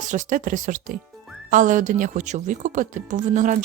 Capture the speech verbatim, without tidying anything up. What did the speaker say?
Росте три сорти. Але один я хочу викопати, бо виноград.